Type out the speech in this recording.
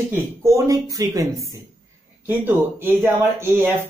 কি কৌণিক ফ্রিকোয়েন্সি। কিন্তু এই যে আমার এই এফ।